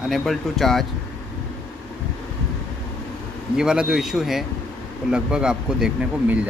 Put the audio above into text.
Unable to charge, ये वाला जो इशू है वो लगभग आपको देखने को मिल जाए।